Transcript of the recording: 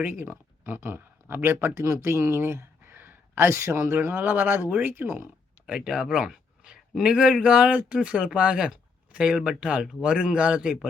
உழைக்கணும். அப்படியே படுத்துன்னு தூங்கின்னு அதிர்ஷ்டம் வந்துடும், நல்லா வராது. உழைக்கணும். ரைட்டா? அப்புறம் நிகழ்காலத்தில் சிறப்பாக செயல்பட்டால் வருங்காலத்தை.